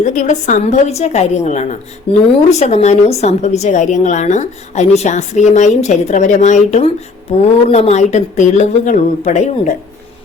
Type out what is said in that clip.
ഇതൊക്കെ ഇവിടെ സംഭവിച്ച കാര്യങ്ങളാണ്. 100% സംഭവിച്ച കാര്യങ്ങളാണ്. അതിന് ശാസ്ത്രീയമായും ചരിത്രപരമായിട്ടും പൂർണ്ണമായിട്ടും തെളിവുകൾ ഉൾപ്പെടെയുണ്ട്.